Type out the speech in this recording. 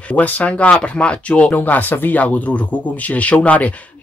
West Ham ကပထမအကျော့တုန်းက Sevilla ကိုသူတို့တဂိုးဂိုးမရှိရှုံးထားတယ်။